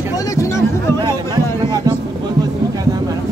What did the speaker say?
حالتون هم خوبه؟ من قبلا فوتبال بازی می‌کردم.